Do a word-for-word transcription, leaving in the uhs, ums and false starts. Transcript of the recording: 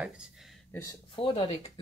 Dus voordat ik